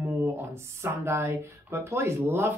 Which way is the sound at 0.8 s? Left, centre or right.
Right.